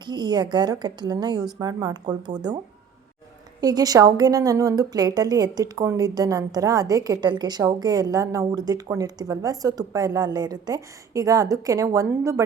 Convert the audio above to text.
ಈ ಅಗಾರೋ ಕೆಟಲನ್ನು ಯೂಸ್ ಮಾಡಿ ಮಾಡ್ಕೊಳ್ಬೋದು. ಹೀಗೆ ಶಾವಿಗೆನ ನಾನು ಒಂದು ಪ್ಲೇಟಲ್ಲಿ ಎತ್ತಿಟ್ಕೊಂಡಿದ್ದ ನಂತರ ಅದೇ ಕೆಟಲ್ಗೆ ಶಾವಿಗೆ ಎಲ್ಲ ನಾವು ಹುರಿದಿಟ್ಕೊಂಡಿರ್ತೀವಲ್ವ, ಸೊ ತುಪ್ಪ ಎಲ್ಲ ಅಲ್ಲೇ ಇರುತ್ತೆ. ಈಗ ಅದಕ್ಕೇ ಒಂದು.